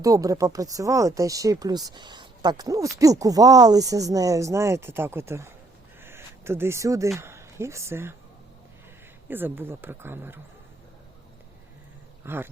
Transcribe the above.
Добре попрацювали, та ще й плюс так, ну, спілкувалися з нею, знаєте, так ото туди-сюди, і все. І забула про камеру. Гарно.